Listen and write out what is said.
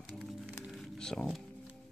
So.